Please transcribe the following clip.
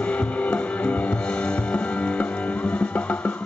(no speech)